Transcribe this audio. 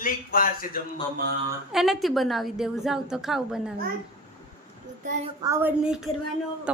કેટલીક વાર છે જમવામાં? એ નથી બનાવી દેવું, જાવ તો ખાવ બનાવી. તારે પાવર નહીં કરવાનો.